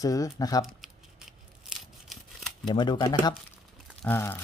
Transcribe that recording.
ซื้อนะครับ เดี๋ยวมาดูกันนะครับ